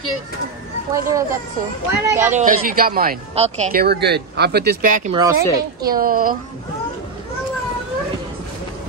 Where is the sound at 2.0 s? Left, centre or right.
Centre.